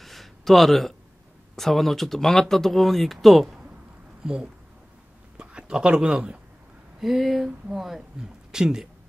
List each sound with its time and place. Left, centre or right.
0.0 s a sound: centre
1.6 s speech: centre
4.2 s speech: centre
7.0 s speech: centre